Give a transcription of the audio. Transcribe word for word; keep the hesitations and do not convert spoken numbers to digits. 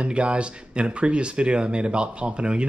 Guys, in a previous video I made about pompano, you